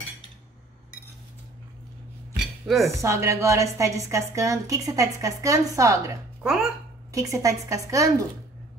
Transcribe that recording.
Sogra agora está descascando. O que que você está descascando, sogra? Como? O que que você está descascando?